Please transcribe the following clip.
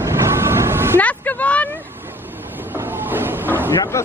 Nass geworden? Ich hab das